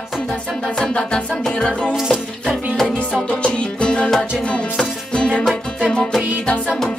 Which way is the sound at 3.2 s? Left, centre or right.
Left.